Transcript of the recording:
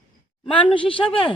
মানুষ হিসাবে।